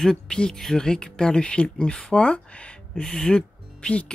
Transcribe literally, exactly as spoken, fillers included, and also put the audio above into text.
Je pique, je récupère le fil une fois, je pique.